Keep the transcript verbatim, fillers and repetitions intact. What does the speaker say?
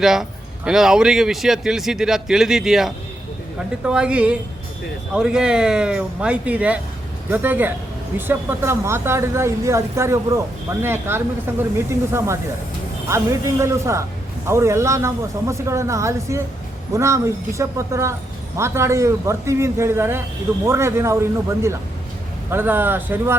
ಏನಾದ್ರು ಅವರಿಗೆ ವಿಷಯ ತಿಳಿಸಿದ್ದೀರಾ, ತಿಳಿದಿದೆಯಾ? ಖಂಡಿತವಾಗಿ ಅವರಿಗೆ ಮಾಹಿತಿ ಇದೆ. ಜೊತೆಗೆ ಬಿಷಪ್ ಹತ್ರ ಮಾತಾಡಿದ ಇಲ್ಲಿ ಅಧಿಕಾರಿಯೊಬ್ಬರು ಮೊನ್ನೆ ಕಾರ್ಮಿಕ ಸಂಘದ ಮೀಟಿಂಗು ಸಹ ಮಾಡಿದ್ದಾರೆ. ಆ ಮೀಟಿಂಗಲ್ಲೂ ಸಹ ಅವರು ಎಲ್ಲ ನಮ್ಮ ಸಮಸ್ಯೆಗಳನ್ನು ಆಲಿಸಿ ಪುನಃ ಬಿಷಪ್ ಹತ್ರ ಮಾತಾಡಿ ಬರ್ತೀವಿ ಅಂತ ಹೇಳಿದ್ದಾರೆ. ಇದು ಮೂರನೇ ದಿನ, ಅವರು ಇನ್ನೂ ಬಂದಿಲ್ಲ. ಕಳೆದ ಶನಿವಾರ.